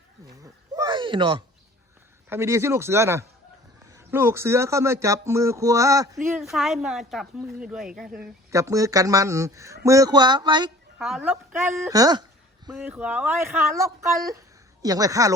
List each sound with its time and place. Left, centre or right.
0.4 s a sound: centre
2.3 s speech: centre
10.9 s a woman's voice: centre